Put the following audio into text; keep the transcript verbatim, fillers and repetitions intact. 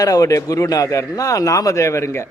அவருடைய குருநாதர்னா நாமதேவருங்க.